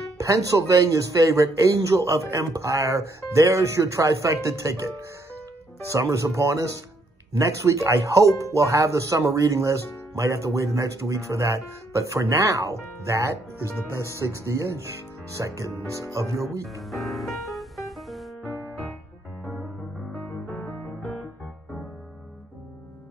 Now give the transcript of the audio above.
Pennsylvania's favorite Angel of Empire. There's your trifecta ticket. Summer's upon us. Next week, I hope we'll have the summer reading list. Might have to wait an extra week for that. But for now, that is the best 60-ish seconds of your week.